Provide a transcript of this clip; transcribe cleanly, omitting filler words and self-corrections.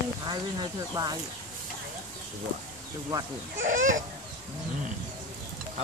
ហើយវានៅធ្វើបាយទៅវត្តទៀត។